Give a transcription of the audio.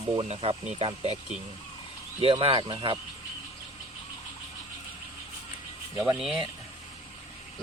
บูรณ์นะครับ มีการแตกกิ่ง เยอะมากนะครับ เดี๋ยววันนี้